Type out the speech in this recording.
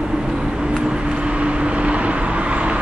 (no speech)